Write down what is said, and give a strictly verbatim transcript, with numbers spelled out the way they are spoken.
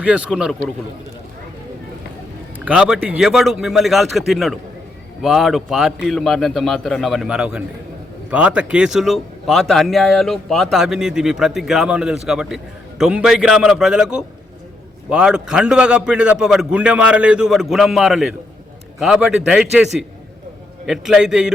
చేసుకున్నారు కొడుకులు. కాబట్టి ఎవడు మిమ్మల్ని కాల్చుక తిన్నాడు, వాడు పార్టీలు మారినంత మాత్రాన అవన్నీ మరవకండి. పాత కేసులు, పాత అన్యాయాలు, పాత అవినీతి మీ ప్రతి గ్రామంలో తెలుసు. కాబట్టి తొంభై గ్రామాల ప్రజలకు వాడు కండువ కప్పిండు తప్ప వాడు గుండె మారలేదు, వాడు గుణం మారలేదు. కాబట్టి దయచేసి ఎట్లయితే.